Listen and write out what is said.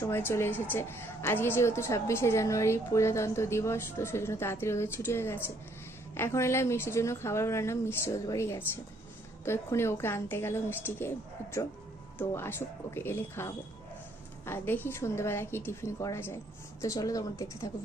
সময় চলে এসেছে। আজকে যেহেতু 26শে জানুয়ারি প্রজাতন্ত্র দিবস, তো সেজন্য তাড়াতাড়ি ওদের ছুটি হয়ে গেছে। এখন এলাম মিষ্টির জন্য খাবার বানালাম, মিষ্টি ওদের বাড়ি গেছে, তো এক্ষুনি ওকে আনতে গেল মিষ্টিকে পুত্র। তো আসুক, ওকে এলে খাওয়াবো। আর দেখি সন্ধ্যেবেলা কি টিফিন করা যায়। তো চলো তোমরা দেখতে থাকো।